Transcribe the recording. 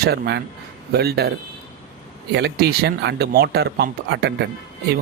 Fisherman, welder, electrician and motor pump attendant.